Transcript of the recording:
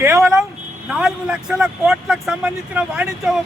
కేవలం 4 లక్షల కోట్లకు సంబంధించిన వాణిజ్య